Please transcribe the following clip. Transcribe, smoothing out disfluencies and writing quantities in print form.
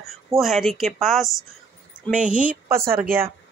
वो हैरी के पास में ही पसर गया।